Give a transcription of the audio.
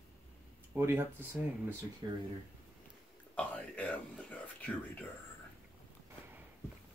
What do you have to say, Mr. Curator? I am the Nerf Curator.